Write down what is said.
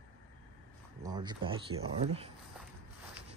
Large backyard.